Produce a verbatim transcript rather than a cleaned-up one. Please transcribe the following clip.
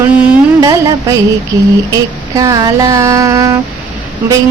కొండలపైకి ఎక్కాలా.